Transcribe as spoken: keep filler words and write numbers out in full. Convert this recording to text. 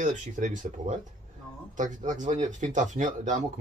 Nejlepší, který by se povedl, No. tak takzvaně finta fně, dám ho k.